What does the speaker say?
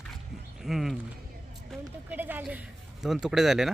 दोन तुकडे झाले. दोन तुकडे झाले ना.